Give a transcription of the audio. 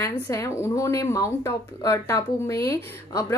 हैं उन्होंने माउंट टापू में।